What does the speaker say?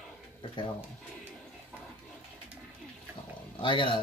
Okay, hold on. Hold on. I gotta.